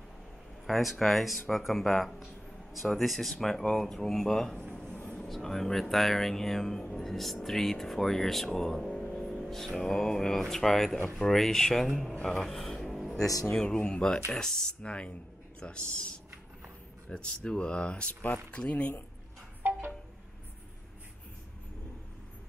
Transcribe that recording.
Hi guys, welcome back. So this is my old Roomba. So I'm retiring him. This is 3 to 4 years old. So we will try the operation of this new Roomba S9 Plus. Let's do a spot cleaning.